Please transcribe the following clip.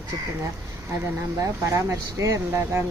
வச்சுட்டுங்க. அதை நம்ம பராமரிச்சுட்டே இருந்தால் தாங்க.